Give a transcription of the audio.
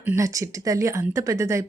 నా చిట్టి తల్లి అంత పెద్దదై.